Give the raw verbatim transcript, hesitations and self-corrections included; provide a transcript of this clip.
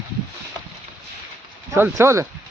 चल चल.